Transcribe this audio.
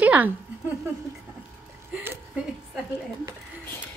Excelente.